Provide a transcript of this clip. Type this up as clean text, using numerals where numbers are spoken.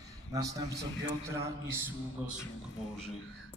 Następco Piotra i sługo sług Bożych.